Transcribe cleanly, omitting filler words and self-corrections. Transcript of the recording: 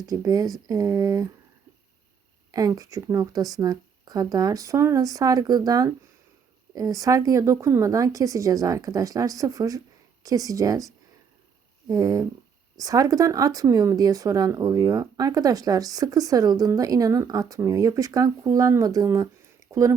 Gibi en küçük noktasına kadar. Sonra sargıya dokunmadan keseceğiz arkadaşlar. Sıfır keseceğiz. Sargıdan atmıyor mu diye soran oluyor. Arkadaşlar, sıkı sarıldığında inanın atmıyor. Yapışkan kullanmadığımı, kullanıp